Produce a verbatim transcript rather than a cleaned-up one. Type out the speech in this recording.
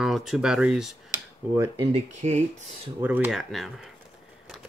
Two batteries would indicate, what are we at now?